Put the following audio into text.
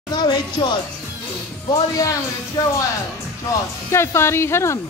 No headshots. Body only, let's go higher. Shots. Go, Whari, hit him.